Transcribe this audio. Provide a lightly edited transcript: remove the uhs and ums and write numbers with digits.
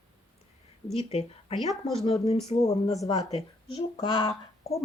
Діти, а як можна одним словом назвати жука,